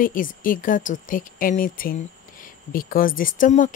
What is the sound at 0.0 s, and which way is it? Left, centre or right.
Speech, left.